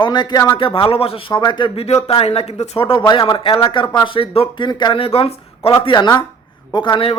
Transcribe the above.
অনেকে আমাকে ভালোবাসে, সবাইকে ভিডিও তাই না, কিন্তু ছোট ভাই আমার এলাকার পাশে দক্ষিণ কেরানীগঞ্জ কলাতিয়া না, ওখানে।